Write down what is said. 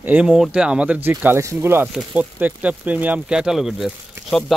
এই মুহূর্তে আমাদের যে কালেকশনগুলো আছে প্রত্যেকটা প্রিমিয়াম ক্যাটালগের ড্রেস, সব।